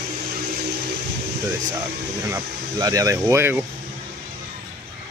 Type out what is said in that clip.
Ustedes saben, tienen el área de juego.